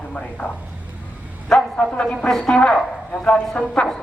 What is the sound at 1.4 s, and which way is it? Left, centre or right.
Bow-wow, centre.